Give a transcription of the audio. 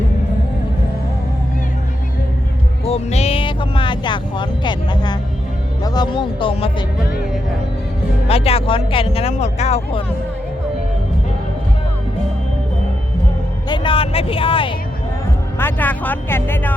กลุ่มนี้เขามาจากขอนแก่นนะคะ แล้วก็มุ่งตรงมาสิงห์บุรีเลยค่ะ มาจากขอนแก่นกันทั้งหมด9คน ได้นอนไหมพี่อ้อย มาจากขอนแก่นได้นอน